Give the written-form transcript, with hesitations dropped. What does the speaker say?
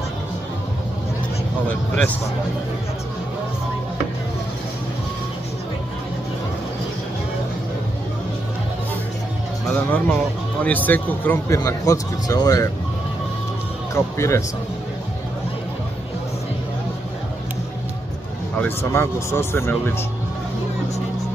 Ovo je preslano. Mada normalno, oni seku krompir na kockice, ovo je kao pire samo. Ali sa mango sosem je odlično.